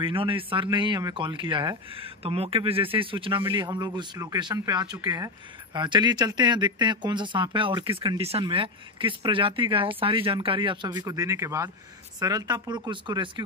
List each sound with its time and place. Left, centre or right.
0.0 s speech: centre